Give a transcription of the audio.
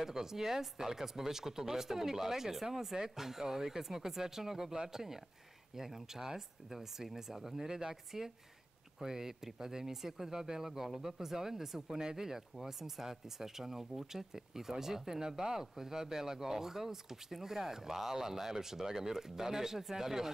Jeste. Ali kad smo već kod tog lepog oblačenja. Poštovani kolega, samo sekund, kad smo kod svečanog oblačenja, ja imam čast da vas u ime zabavne redakcije, kojoj pripada emisija Kod dva bela goluba, pozovem da se u ponedeljak u 8 sati svečano obučete i dođete na bal Kod dva bela goluba u Skupštinu grada. Hvala najlepše, draga Miro. Da li je